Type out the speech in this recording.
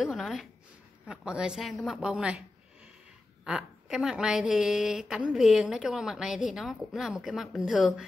Của nó này. Mọi người xem cái mặt bông này. Cái mặt này thì cánh viền, nói chung là mặt này thì nó cũng là một cái mặt bình thường.